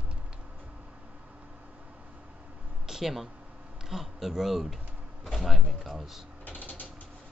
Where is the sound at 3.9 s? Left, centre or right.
Centre.